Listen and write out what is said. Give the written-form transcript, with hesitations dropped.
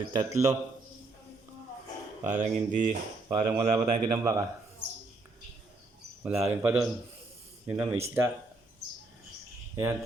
Tatlo. Parang hindi, parang wala pa tayong tinambak ah. Malalim pa doon. Yun na, may isda. Ayan.